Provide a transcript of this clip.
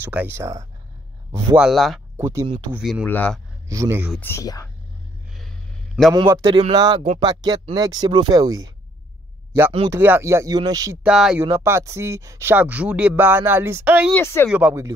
Sou kay sa a. Vwala kote nou twouve nou la jounen jodi a. Nan moman w ap tande m la, gon pakèt nèg se blofè yo ye. Y ap moutre yo nan chita, yo nan pati, chak jou deba, analiz, anyen serye yo p ap regle.